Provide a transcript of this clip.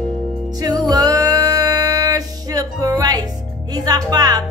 To worship Christ. He's our Father.